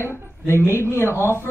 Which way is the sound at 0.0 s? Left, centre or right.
Left.